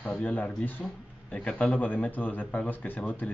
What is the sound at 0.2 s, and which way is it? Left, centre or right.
Speech, left.